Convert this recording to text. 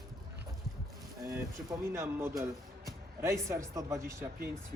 Przypominam model Racer 125 z